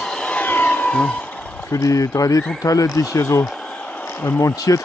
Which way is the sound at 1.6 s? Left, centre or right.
Left.